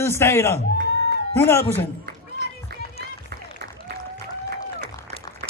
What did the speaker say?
Stater. 100%.